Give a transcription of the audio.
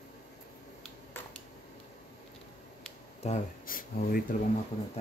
Ahorita lo vamos a conectar.